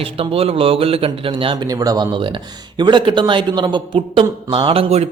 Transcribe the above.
ഇഷ്ടംപോലെ വ്ളോഗുകളിൽ കണ്ടിട്ടാണ് ഞാൻ പിന്നെ ഇവിടെ വന്നത് തന്നെ. ഇവിടെ കിട്ടുന്ന ഐറ്റം എന്ന് പറയുമ്പോൾ പുട്ടും നാടൻ കോഴി.